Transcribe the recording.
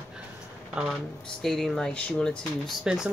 Stating like she wanted to spend some